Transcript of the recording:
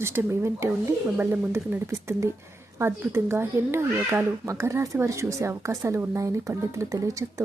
అదృష్టం మీ వెంటే ఉండి మిమ్మల్ని ముందుకు నడిపిస్తుంది. అద్భుతంగా ఎన్నో యోగాలు మకర రాశి వారు చూసే అవకాశాలు ఉన్నాయని పండితులు తెలియజెప్తూ.